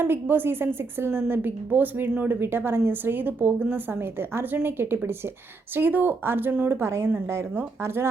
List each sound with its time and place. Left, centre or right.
0.0 s a woman's voice: right